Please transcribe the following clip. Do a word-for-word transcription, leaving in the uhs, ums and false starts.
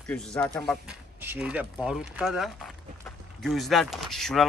Gözü zaten bak şeyde, barutta da gözler şuralar.